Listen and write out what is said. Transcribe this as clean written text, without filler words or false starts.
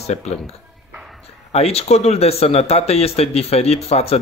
Se plâng. Aici codul de sănătate este diferit față.